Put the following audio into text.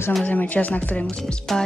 Samozrejme čas, na ktorý musím spať.